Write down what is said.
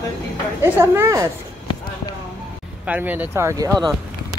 It's a mask. I know. Spider-Man to Target. Hold on.